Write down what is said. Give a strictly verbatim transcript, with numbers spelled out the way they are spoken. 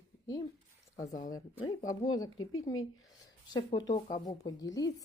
І сказали: ну, або закріпіть мій шепоток, або поділіться.